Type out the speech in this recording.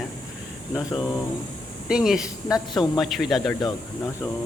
No, so thing is not so much with other dog, no? So.